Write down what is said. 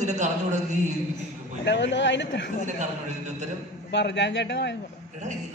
നിനക്ക് അറിഞ്ഞൂടാ നീ. അതിന് നിനക്ക് അറിഞ്ഞൂടാ ഇതിന്റെ ഉത്തരം? പറ, ഞാൻ ചേട്ടൻ. എടാ.